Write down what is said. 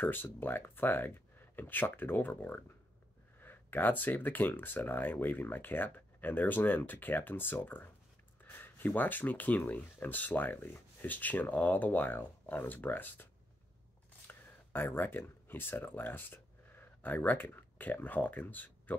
Cursed black flag and chucked it overboard. "God save the king," said I, waving my cap, "and there's an end to Captain Silver." He watched me keenly and slyly, his chin all the while on his breast. "I reckon," he said at last, "I reckon, Captain Hawkins, you'll